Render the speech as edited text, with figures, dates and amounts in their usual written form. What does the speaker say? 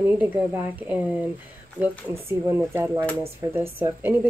I need to go back and look and see when the deadline is for this. So if anybody